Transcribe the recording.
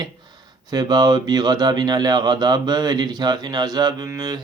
Febâ'u bi gadabin alâ gadab ve lil kâfirin azâbun.